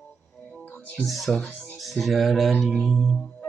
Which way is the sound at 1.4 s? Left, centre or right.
Left.